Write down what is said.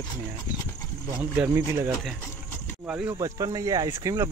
यार, बहुत गर्मी भी लगत हे। संगवारी हो, बचपन में ये आइसक्रीम ला।